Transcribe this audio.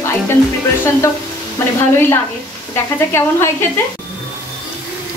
Item preparation তো মানে ভালোই লাগে, দেখা যাক কেমন হয় খেতে।